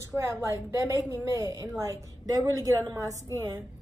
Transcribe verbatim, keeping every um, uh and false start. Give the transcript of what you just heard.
Scrap, like, that make me mad, and like that really get under my skin.